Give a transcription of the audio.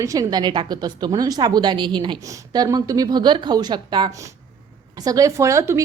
शेंगदाणे टाकत असतो, म्हणून साबुदाणेही नाही. तर मग तुम्ही भगर खाऊ शकता, सगळे फळं तुम्ही.